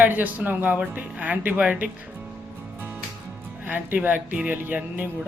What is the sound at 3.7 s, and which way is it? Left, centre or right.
Speech, right.